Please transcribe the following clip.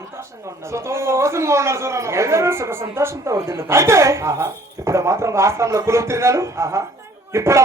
సంతోషంగా ఉన్నారు. సంతోషంగా ఉన్నారు సూరన్న. ಎಲ್ಲರೂ సుఖ సంతోషంతో వర్ధిల్లుతారు. అయితే ఆహా. ఇప్పుడు మాత్రం ఆశ్రమంలో కొలువు తిరిగినాను. ఆహా. ఇప్పుడు.